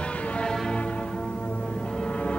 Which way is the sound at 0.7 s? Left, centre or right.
Left.